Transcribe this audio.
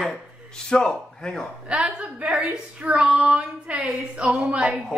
Okay, so, hang on. That's a very strong taste. Oh my